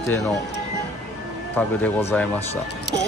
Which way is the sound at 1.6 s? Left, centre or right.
Centre.